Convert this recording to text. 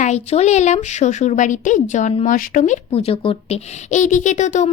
তাই চলে এলাম শ্বশুরবাড়িতে জন্মাষ্টমীর পুজো করতে। এইদিকে তো তোমরা।